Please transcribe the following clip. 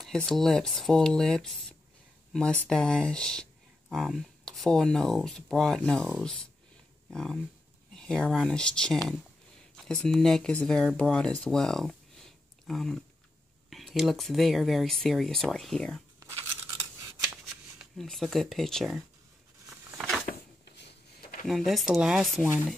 His lips, full lips, mustache, full nose, broad nose, hair around his chin. His neck is very broad as well. He looks very, very serious right here. It's a good picture. Now this last one.